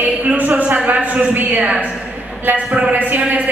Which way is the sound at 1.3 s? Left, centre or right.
Right.